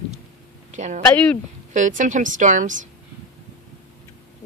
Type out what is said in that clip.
Generally. Food. Food. Sometimes storms.